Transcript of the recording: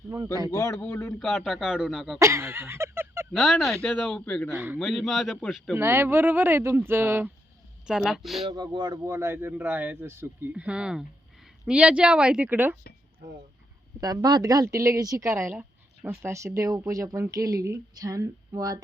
पण मग काय तर. गोड बोलून काटा काढू नका कोणाचा. नाही नाही, त्याचा उपयोग नाही. म्हणजे माझं स्पष्ट बोलणं. नाही, बरोबर आहे तुमचं. चला. आपलं का गोड बोलायचं आणि राहायचं सुखी. हा, या जेवाय तिकडं. आता भात घालते लगेच ही करायला. मस्त अशी देवपूजा पण केलेली, छान वात.